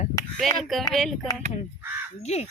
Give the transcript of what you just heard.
Welcome, welcome. घे.